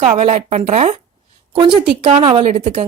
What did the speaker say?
அவல் ஆட் பண்ணுறேன். கொஞ்சம் திக்கான அவல் எடுத்துக்கோங்க.